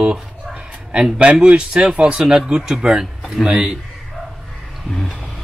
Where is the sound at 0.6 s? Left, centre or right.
Right.